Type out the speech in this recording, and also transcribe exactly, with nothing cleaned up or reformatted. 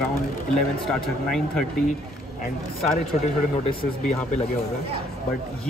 Round eleven starts at nine thirty and सारे छोटे छोटे नोटिस भी यहाँ पे लगे हुए हैं, बट।